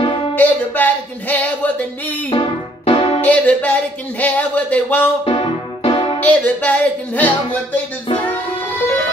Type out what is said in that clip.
Everybody can have what they need. Everybody can have what they want. Everybody can have what they desire.